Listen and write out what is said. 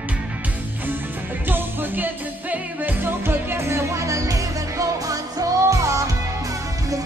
Don't forget me, baby, don't forget me when I leave and go on tour. 'Cause